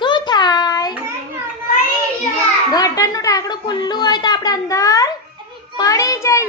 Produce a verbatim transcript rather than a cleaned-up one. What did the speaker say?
શું થાય? ગટરનું ઢાંકણું ખુલ્લું હોય તો આપણે અંદર પડી જઈએ.